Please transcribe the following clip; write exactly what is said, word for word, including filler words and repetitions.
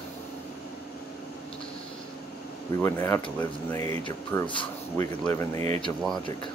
We wouldn't have to live in the age of proof. We could live in the age of logic.